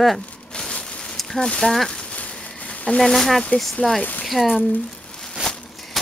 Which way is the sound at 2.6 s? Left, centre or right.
Left.